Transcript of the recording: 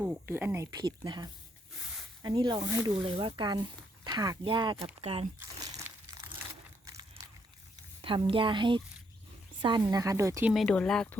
กหรืออันไหนผิดนะคะ อันนี้ลองให้ดูเลยว่าการถากหญ้ากับการ ทำหญ้าให้ สั้นนะคะ โดยที่ไม่โดนราก